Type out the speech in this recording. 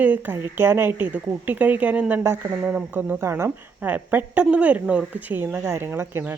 കഴിക്കാനായിട്ട് ഇത് കൂട്ടി കഴിക്കാൻ എന്തുണ്ടാക്കണമെന്ന് നമുക്കൊന്ന് കാണാം. പെട്ടെന്ന് വരുന്നവർക്ക് ചെയ്യുന്ന കാര്യങ്ങളൊക്കെയാണ്.